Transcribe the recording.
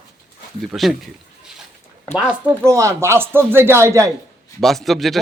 দুই পাশে খিল। বাস্তব প্রমাণ, বাস্তব যেটা এটাই। বাস্তব যেটা।